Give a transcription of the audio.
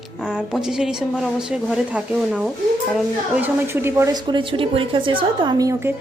আর 25শে December অবশ্যই ঘরে থাকেও না ও, কারণ ওই সময় ছুটি পড়ে, স্কুলের ছুটি, পরীক্ষা শেষ হয়, তো আমি ওকে।